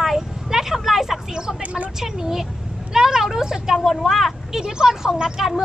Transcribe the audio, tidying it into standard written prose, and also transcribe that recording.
และทำลายศักดิ์ศรีความเป็นมนุษย์เช่นนี้ และเรารู้สึกกังวลว่าอิทธิพลของนักการเมือง